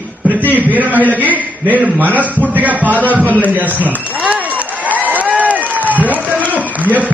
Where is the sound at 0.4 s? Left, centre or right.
Right.